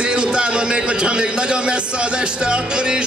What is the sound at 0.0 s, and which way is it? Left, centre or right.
A man's voice, right.